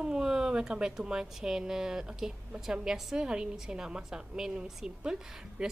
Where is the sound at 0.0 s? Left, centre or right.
Centre.